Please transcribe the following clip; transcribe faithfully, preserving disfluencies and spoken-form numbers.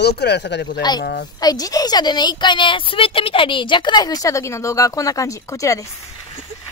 ドクラ坂でございます。はい、はい、自転車でね、一回ね、滑ってみたり、ジャックナイフした時の動画はこんな感じ。こちらです。